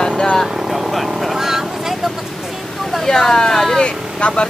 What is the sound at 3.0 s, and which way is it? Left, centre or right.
Speech, centre.